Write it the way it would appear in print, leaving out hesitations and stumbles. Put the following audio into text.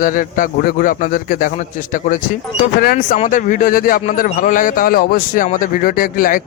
বাজারটা ঘুরে ঘুরে আপনাদেরকে দেখানোর চেষ্টা করেছি। তো ফ্রেন্ডস, আমাদের ভিডিও যদি আপনাদের ভালো লাগে তাহলে অবশ্যই আমাদের ভিডিওটি একটি লাইক।